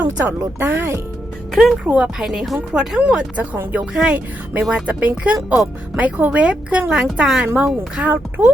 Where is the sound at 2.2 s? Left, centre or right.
Centre.